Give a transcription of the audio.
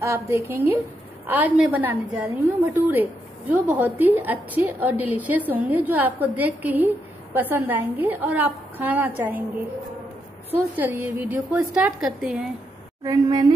आप देखेंगे आज मैं बनाने जा रही हूँ भटूरे, जो बहुत ही अच्छे और डिलीशियस होंगे, जो आपको देख के ही पसंद आएंगे और आप खाना चाहेंगे। सो चलिए वीडियो को स्टार्ट करते हैं। फ्रेंड, मैंने